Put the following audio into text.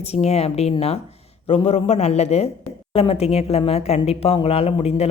அப்படின்னா ரொம்ப ரொம்ப நல்லது. கிழமை திங்கக்கிழமை கண்டிப்பாக உங்களால் முடிந்த.